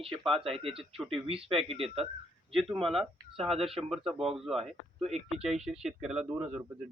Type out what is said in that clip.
305 आहेत, याच्यात छोटे 20 पॅकेट येतात, जे तुम्हाला 6100चा बॉक्स जो आहे तो 4100 शेतकऱ्याला 2000 रुपये.